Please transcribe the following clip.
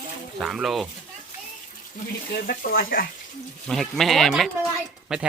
3 โล ไม่มีเกินสักตัวใช่ไหม ไม่ไม่ไม่ ไม่แท